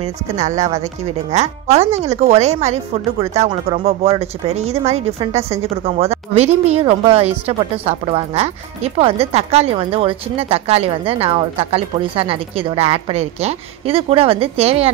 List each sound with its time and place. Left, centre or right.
0.0 s a woman's voice: right